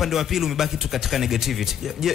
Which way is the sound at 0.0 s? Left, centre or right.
Centre.